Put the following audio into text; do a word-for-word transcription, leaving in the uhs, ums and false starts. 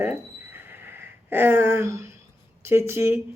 ചേച്ചി.